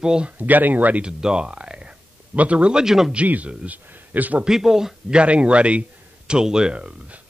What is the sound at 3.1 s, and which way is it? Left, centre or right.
A man's voice, right.